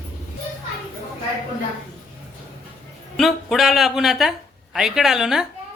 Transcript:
कुठं आलो आपण आता? आईकडे आलो ना?